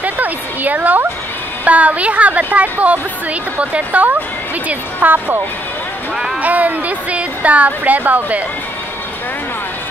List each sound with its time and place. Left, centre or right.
0.0 s a sound: right
1.6 s a woman's voice: right
6.4 s speech: right